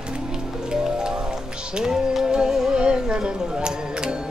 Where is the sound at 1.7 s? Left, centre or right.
Centre.